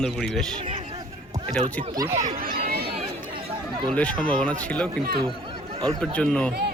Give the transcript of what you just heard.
পরিবেশ। এটা উচিতপুর। গোলের সম্ভাবনা ছিল কিন্তু অল্পের জন্য।